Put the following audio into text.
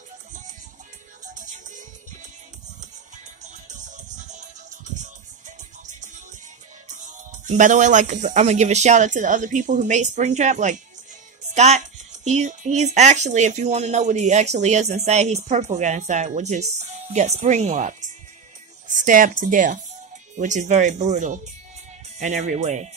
And by the way, like, I'm gonna give a shout out to the other people who made Springtrap, like Scott. He's actually, if you want to know what he actually is inside, he's purple guy inside, which is, got springlocked, stabbed to death, which is very brutal in every way.